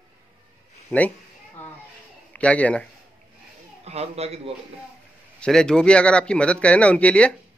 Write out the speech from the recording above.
नहीं? हाँ। क्या कहना? हाथ उठा के दुआ कर लो। चलिए, जो भी अगर आपकी मदद करे ना उनके लिए।